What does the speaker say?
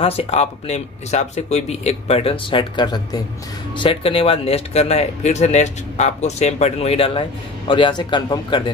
से आप अपने हिसाब से कोई भी एक पैटर्न सेट कर सकते हैं। सेट करने के बाद नेक्स्ट करना है, फिर से नेक्स्ट आपको सेम पैटर्न वही डालना है और यहाँ से कंफर्म कर देना।